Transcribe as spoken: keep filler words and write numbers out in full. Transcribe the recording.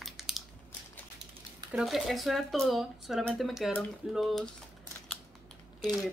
Creo que eso era todo. Solamente me quedaron los eh,